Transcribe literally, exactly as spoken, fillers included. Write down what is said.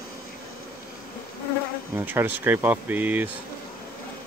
I'm gonna try to scrape off bees.